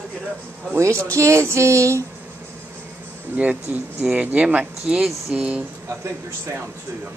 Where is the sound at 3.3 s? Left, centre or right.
Right.